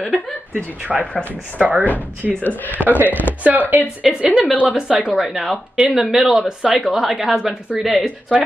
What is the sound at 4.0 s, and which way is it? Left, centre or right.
A woman's voice, centre.